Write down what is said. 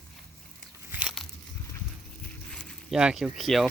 หญ้าเขียวๆ